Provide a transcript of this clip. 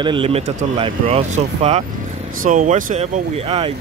Limited to Liberia so far. So wheresoever we are,